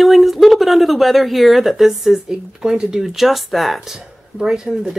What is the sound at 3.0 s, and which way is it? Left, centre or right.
Speech, centre.